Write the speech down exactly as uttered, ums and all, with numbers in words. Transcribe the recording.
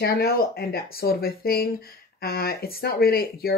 Channel and that sort of a thing. Uh, it's not really your